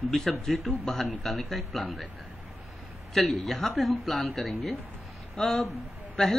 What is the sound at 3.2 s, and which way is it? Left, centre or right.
A woman's voice, centre.